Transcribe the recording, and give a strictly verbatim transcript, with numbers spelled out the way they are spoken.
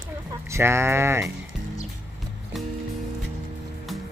ใช่ไหมคะ ใช่